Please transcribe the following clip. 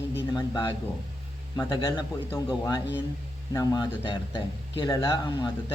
Hindi naman bago. Matagal na po itong gawain ng mga Duterte. Kilala ang mga Duterte.